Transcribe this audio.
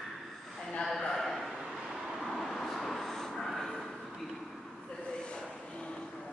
Another day. So.